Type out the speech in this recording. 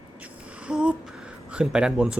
ขึ้นไปด้านบน